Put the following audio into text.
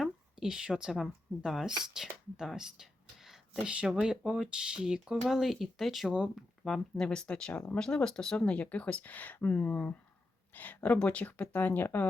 І що це вам дасть? Дасть те, що ви очікували, і те, чого вам не вистачало. Можливо, стосовно якихось робочих питань.